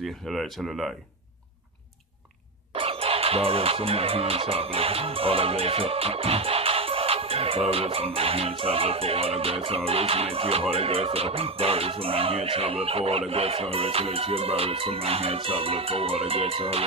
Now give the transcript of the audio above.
Virus on my hands, all the guys up. Virus on my hands, for all the guys, originate all the guys up. Virus on my hands, for all the guys, originate virus on my hands, for all the guys.